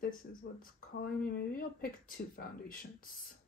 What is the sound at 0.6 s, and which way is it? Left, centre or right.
Speech, left.